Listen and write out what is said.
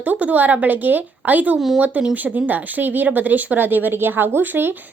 ಬುಧವಾರ ಬೆಳಗ್ಗೆ 5:30 ನಿಮಿಷದಿಂದ ಶ್ರೀ ವೀರಭದ್ರೇಶ್ವರ ದೇವರಿಗೆ ಹಾಗೂ ಶ್ರೀ.